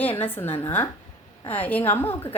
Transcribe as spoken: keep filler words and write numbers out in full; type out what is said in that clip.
என்ன சொன்னான்னா, எங்கள் அம்மாவுக்கு.